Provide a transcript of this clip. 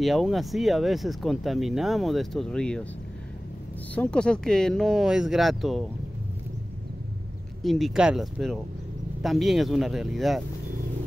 Y aún así a veces contaminamos estos ríos. Son cosas que no es grato indicarlas, pero también es una realidad.